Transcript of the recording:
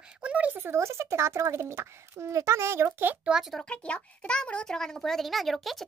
꽃놀이 수수도 3세트가 들어가게 됩니다. 일단은 이렇게 놓아주도록 할게요. 그 다음으로 들어가는 거 보여드리면 이렇게.